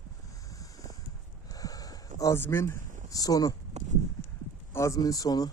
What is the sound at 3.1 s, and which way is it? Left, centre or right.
Speech, left.